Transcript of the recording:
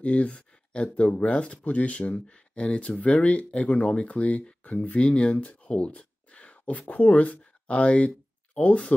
is at the rest position and it's very ergonomically convenient hold. Of course, I also